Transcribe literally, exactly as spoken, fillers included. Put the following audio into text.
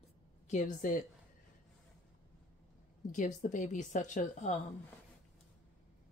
Gives it, gives the baby such a, um,